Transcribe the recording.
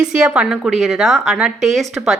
ஈஸியாக பண்ணக்கூடியது தான். ஆனால் டேஸ்ட்.